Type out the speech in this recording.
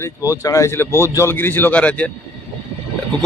বহুত চাড়া হয়েছিল, বহুত জল গিরেছিল রাতে।